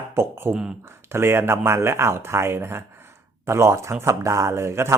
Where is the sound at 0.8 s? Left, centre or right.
Right.